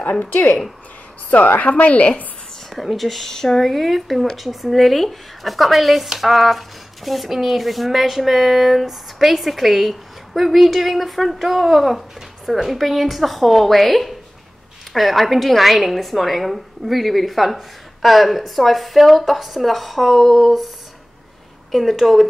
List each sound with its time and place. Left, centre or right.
0.2 s speech: left
1.6 s a woman's voice: left
2.7 s a woman's voice: centre
21.7 s a woman's voice: centre